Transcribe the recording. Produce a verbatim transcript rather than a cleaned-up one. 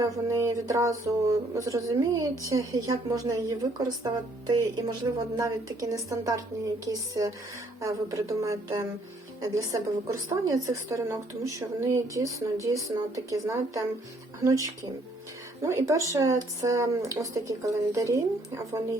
Вони відразу зрозуміють, як можна її використати, і, можливо, навіть такі нестандартні якісь ви придумаєте для себе використання цих сторінок, тому що вони дійсно, дійсно такі, знаєте, гнучкі. Ну і перше, це ось такі календарі. Вони